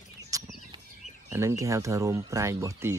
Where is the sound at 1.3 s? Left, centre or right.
Centre.